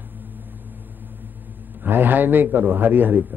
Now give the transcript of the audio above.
हाय हाय नहीं करो, हरि हरि करो।